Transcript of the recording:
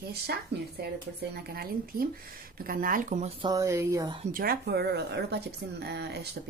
Kesha, mirë se erdhët përsëri në kanalin tim, në kanal ku mësoj gjëra për rrobaqepësinë e shtëpisë.